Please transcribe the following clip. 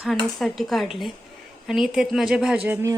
खाण्यासाठी काढले. आणि इथे माझ्या भाज्या मी.